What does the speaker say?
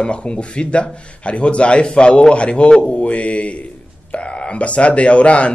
Mpuzamakungu FIDA, hariho za FAO, hariho ambasade ya Hollande.